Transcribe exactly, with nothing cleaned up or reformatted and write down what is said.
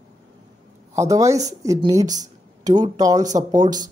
Otherwise, it needs two tall supports.